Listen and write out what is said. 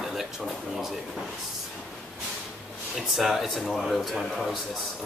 Electronic music, it's a non-real-time process.